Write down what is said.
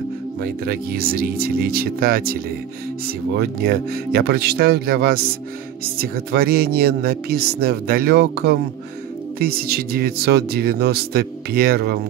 Мои дорогие зрители и читатели! Сегодня я прочитаю для вас стихотворение, написанное в далеком 1991